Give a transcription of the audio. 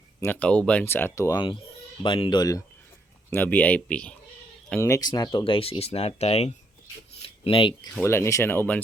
Nga kauban sa atoang bundle nga VIP. Ang next nato, guys, is natay Nike. Wala ni siya nauban.